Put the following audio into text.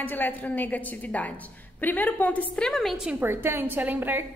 E eletronegatividade. Primeiro ponto extremamente importante é lembrar